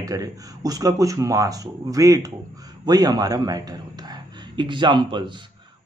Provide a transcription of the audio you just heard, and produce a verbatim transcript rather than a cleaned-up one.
करे, उसका कुछ मास हो, वेट हो, वही हमारा मैटर होता है। एग्जाम्पल्स।